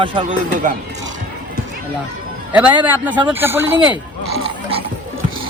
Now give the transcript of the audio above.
শরবতের দোকান। এ ভাই, আপনার শরবতটা পলিথিনে।